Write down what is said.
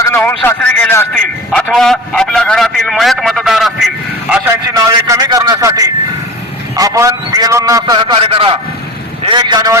लग्न होऊन सासरी गेले असतील अथवा आपल्या घरातील मयत मतदार असतील, अशांची नावे कमी करण्यासाठी आपण बीएलओंना सहकार्य करा. 1 जानेवारी.